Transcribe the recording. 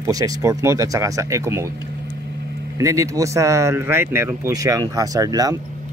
Po sa sport mode at saka sa eco mode. And then dito po sa right, meron po siyang hazard lamp.